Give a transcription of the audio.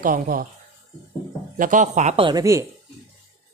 กองพอ แล้วก็ขวาเปิดไหมพี่